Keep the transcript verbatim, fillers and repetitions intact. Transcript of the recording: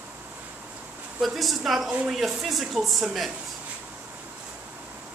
But this is not only a physical cement.